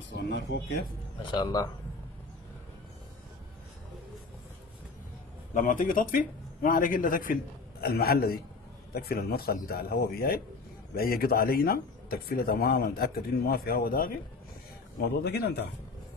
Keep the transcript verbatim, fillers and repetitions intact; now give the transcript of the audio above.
النار فوق كيف؟ ما شاء الله. لما تيجي تطفي ما عليك الا تقفل المحلة دي، تقفل المدخل بتاع الهواء بياي باي قطعه لينه، تقفلها تماما، تأكد انه ما في هواء داخل. الموضوع ده كده انتهى.